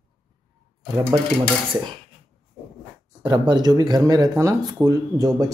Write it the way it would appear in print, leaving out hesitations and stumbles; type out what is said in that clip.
Rubber की मदद से। रबर जो भी घर में रहता ना, स्कूल जो बच्चे।